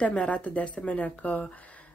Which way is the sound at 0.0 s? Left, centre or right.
Left.